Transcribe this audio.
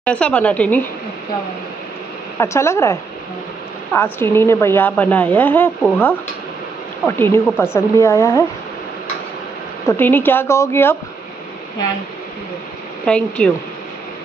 कैसा बना टीनी? अच्छा लग रहा है। आज टीनी ने भैया बनाया है पोहा और टीनी को पसंद भी आया है। तो टीनी क्या कहोगी अब? Thank you.